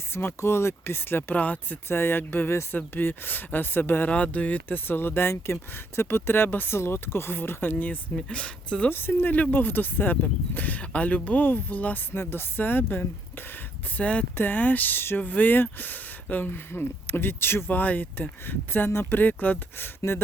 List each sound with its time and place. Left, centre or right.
0.1 s speech: left
1.4 s speech: left
1.9 s speech: left
4.1 s speech: left
4.9 s speech: left
8.1 s speech: centre
8.9 s speech: left
12.1 s speech: left
13.9 s speech: left
14.3 s speech: left
17.7 s speech: left